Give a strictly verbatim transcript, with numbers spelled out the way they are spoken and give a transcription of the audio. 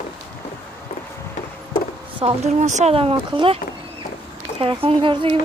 Saldırması adam akıllı. Telefon gördüğü gibi.